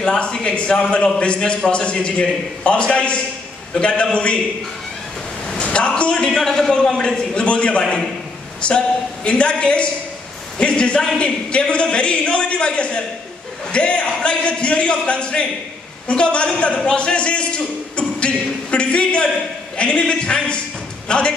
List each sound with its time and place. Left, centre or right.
0.0 s a man's voice: left
5.5 s a sound: left
6.3 s a man's voice: centre